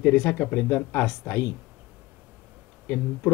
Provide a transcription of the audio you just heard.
Interesa que aprendan hasta ahí. En un